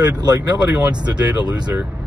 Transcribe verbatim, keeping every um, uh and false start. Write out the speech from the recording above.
Like, nobody wants to date a loser.